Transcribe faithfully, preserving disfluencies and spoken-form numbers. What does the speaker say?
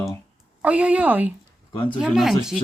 Oj, oj, oj. W końcu się na coś Diamencik.